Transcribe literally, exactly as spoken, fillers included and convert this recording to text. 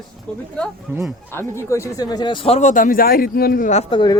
পবিত্র, আমি কি কইছি সে মেশিনে শরবত, আমি যাই রীতিমতো রাস্তা করে।